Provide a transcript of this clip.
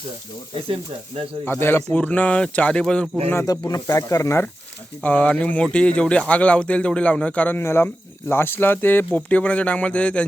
आता याला पूर्ण चारी बाजून पूर्ण आता पूर्ण पॅक करणार आणि मोठी जेवढी आग लावता येईल तेवढी लावणार, कारण याला लास्टला ते पोपटी बनवायच्या टायमाला ते.